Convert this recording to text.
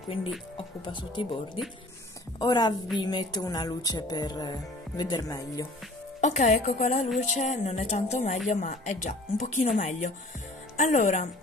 Quindi occupa tutti i bordi. Ora vi metto una luce per vedere meglio. Ok, ecco qua la luce, non è tanto meglio, ma è già un pochino meglio. Allora,